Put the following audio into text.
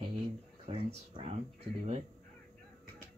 Paid Clarence Brown to do it.